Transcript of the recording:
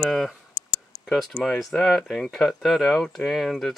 Customize that and cut that out, and it's